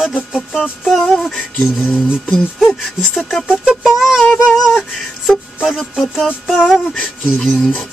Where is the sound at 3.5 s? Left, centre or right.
Centre.